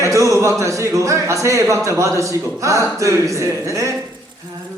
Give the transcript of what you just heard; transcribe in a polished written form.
두 박자 쉬고, 세 박자 마저 쉬고, 하나, 둘, 셋, 넷.